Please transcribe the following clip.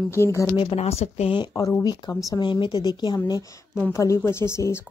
नमकीन घर में बना सकते हैं और वो भी कम समय में। तो देखिए हमने मूंगफली को अच्छे से इसको।